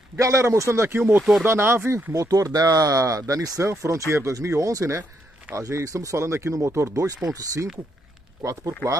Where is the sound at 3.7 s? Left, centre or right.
Right.